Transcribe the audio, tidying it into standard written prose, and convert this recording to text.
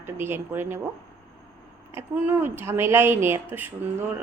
একটা ডিজাইন করে নেব। কোনো ঝামেলাই নেই, এত সুন্দর।